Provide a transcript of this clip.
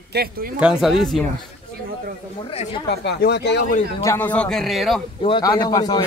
Cansadísimos. Nosotros somos recios, papá. Igual que yo, Julito. Ya no sos guerrero. Igual que yo, pasó?